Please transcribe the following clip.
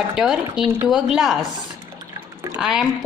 Water into a glass. I am